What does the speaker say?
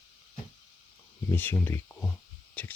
미싱도 있고.